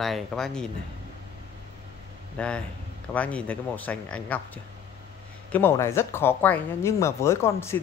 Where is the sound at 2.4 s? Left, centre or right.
Centre.